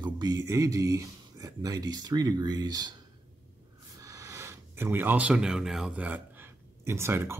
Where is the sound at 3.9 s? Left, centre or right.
Centre.